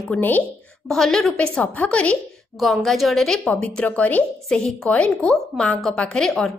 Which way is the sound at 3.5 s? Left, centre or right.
Left.